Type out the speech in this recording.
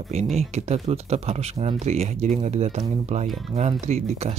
Ini kita tuh tetap harus ngantri ya, jadi nggak didatengin pelayan, ngantri di.